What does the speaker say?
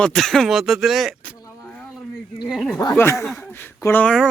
മൊത്തത്തില് കുളവാഴ.